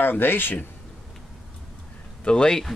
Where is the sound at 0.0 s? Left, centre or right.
Left.